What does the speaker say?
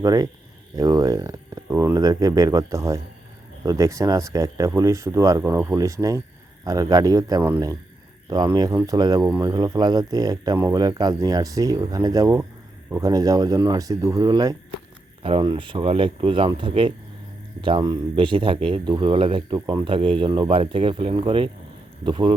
করে ওনাদেরকে বের করতে হয়। তো দেখছেন আজকে একটা পুলিশ শুধু, আর কোনো পুলিশ নেই, আর গাড়িও তেমন নেই। তো আমি এখন চলে যাব মহিপাল প্লাজাতে, একটা মোবাইলের কাজ নিয়ে আসছি, ওখানে যাব। ওখানে যাওয়ার জন্য আসছি দুপুরবেলায়, কারণ সকালে একটু জাম থাকে, জাম বেশি থাকে, দুপুরবেলাতে একটু কম থাকে, এই জন্য বাড়ি থেকে প্ল্যান করে দুপুর।